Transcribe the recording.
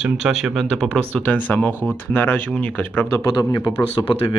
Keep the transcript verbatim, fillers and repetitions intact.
Czasie będę po prostu ten samochód na razie unikać. Prawdopodobnie po prostu po tej